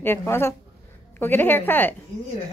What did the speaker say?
Yeah, go get a haircut. You need a.